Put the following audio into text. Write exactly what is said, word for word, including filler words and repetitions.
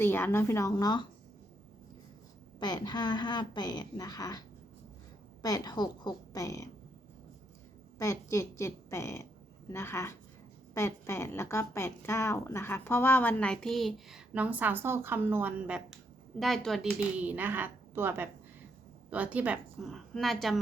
สียเนาะพี่น้องเนาะ แปดห้าห้าแปดนะคะ แปดหกหกแปด แปดเจ็ดเจ็ดแปดนะคะ แปดแปดแล้วก็แปดเก้านะคะ เพราะว่าวันไหนที่น้องสาวโซ่คำนวณแบบได้ตัวดีๆนะคะ ตัวแบบ ตัวที่แบบ น่าจะ